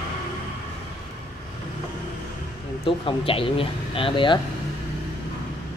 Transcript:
Em tuốt không chạy luôn nha, ABS.